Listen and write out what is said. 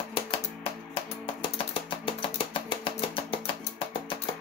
(no speech)